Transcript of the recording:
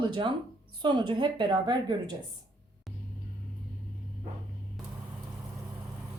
Alacağım. Sonucu hep beraber göreceğiz.